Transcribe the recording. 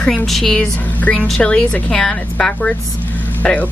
Cream cheese, green chilies, a can. It's backwards, but I